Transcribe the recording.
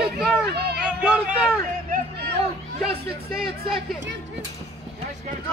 Third! Go to third! Go, Justin, stay at second.